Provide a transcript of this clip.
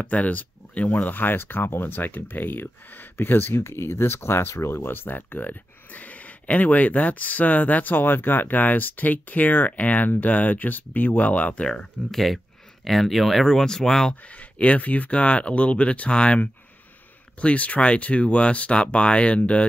That is one of the highest compliments I can pay you, because this class really was that good. Anyway, that's all I've got, guys. Take care and just be well out there. Okay. And, you know, every once in a while, if you've got a little bit of time, please try to stop by and,